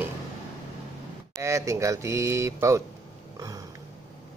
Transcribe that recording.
Tinggal dibaut.